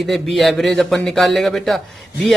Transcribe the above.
B average अपन निकाल लेगा बेटा। बी।